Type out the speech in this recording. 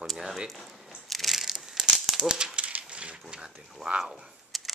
Kunyari. Yan. Oh, tingnan po natin. Wow!